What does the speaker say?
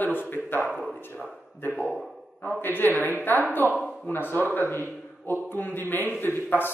Dello spettacolo, diceva Debord, no? Che genera intanto una sorta di ottundimento e di